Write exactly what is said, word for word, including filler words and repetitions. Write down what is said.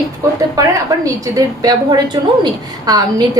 Gift করতে পারেন, আবার নিজেদের ব্যবহারের জন্য নিতে।